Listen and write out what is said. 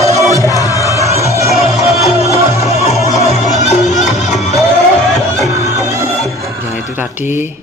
Ya itu tadi.